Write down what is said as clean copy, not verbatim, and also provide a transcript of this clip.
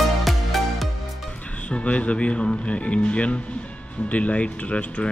So guys अभी हम हैं Indian delight restaurant.